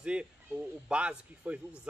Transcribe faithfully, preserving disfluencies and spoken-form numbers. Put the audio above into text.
O, o básico que foi usado.